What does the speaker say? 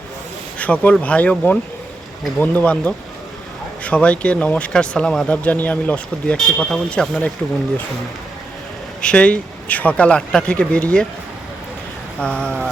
সকল ভাই ও বোন ও বন্ধুবান্ধব সবাইকে নমস্কার, সালাম, আদাব জানিয়ে আমি লস্কর দুই একটি কথা বলছি, আপনারা একটু মন দিয়ে শুনবেন। সেই সকাল 8টা থেকে বেরিয়ে।